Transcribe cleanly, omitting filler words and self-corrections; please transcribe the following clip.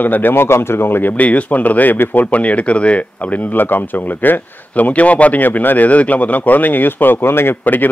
நான் டெமோ காமிச்சிருக்கேன் உங்களுக்கு எப்படி யூஸ் பண்ணுறது, எப்படி ஃபோல்ட் பண்ணி எடுக்கிறது அப்படின்ட்டுலாம் காமிச்சேன் உங்களுக்கு. இதில் முக்கியமாக பார்த்தீங்க அப்படின்னா இது எது எதுக்கெல்லாம் பார்த்தீங்கன்னா குழந்தைங்க படிக்கிறது.